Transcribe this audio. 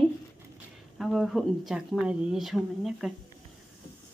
Abo huh ni chakma ri ye songnai na khe.